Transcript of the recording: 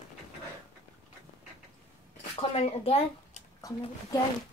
Comment again. Comment again.